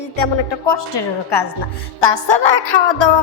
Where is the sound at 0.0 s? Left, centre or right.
Left.